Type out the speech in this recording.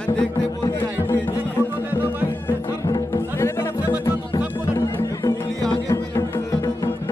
देखते बोल दिया।